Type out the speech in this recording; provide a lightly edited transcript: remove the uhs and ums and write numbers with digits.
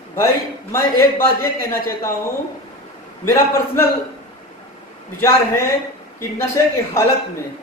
भाई मैं एक बात ये कहना चाहता हूँ, मेरा पर्सनल विचार है कि नशे की हालत में।